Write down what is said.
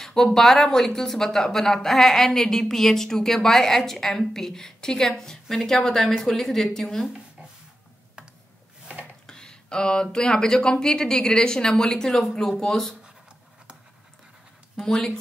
वो 12 मॉलिक्यूल्स बनाता है NADPH2 के बाय HMP। ठीक है, मैंने क्या बताया, मैं इसको लिख देती हूँ। तो यहाँ पे जो कंप्लीट डिग्रेडेशन है molecule of glucose,